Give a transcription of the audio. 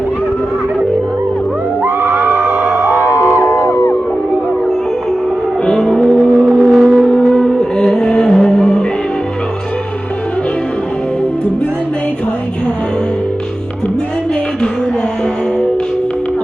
โอ้เอ ก็เหมือนไม่ค่อยแคร์ ก็เหมือนไม่ดูแล